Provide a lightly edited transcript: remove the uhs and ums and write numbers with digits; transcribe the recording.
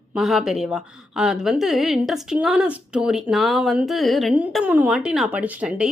மகா பெரியவா. அது வந்து இன்ட்ரெஸ்டிங்கான ஸ்டோரி. நான் வந்து 2-3 வாட்டி நான் படிச்சிட்டேன்.